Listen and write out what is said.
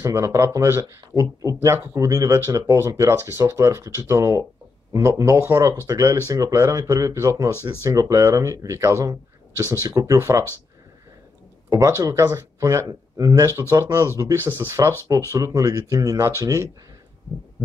Да направя, понеже от няколко години вече не ползвам пиратски софтуер, включително много хора, ако сте гледали синглплеера ми, първи епизод на синглплеера ми, ви казвам, че съм си купил Fraps. Обаче го казах по нещо от сорта, здобих се с Fraps по абсолютно легитимни начини.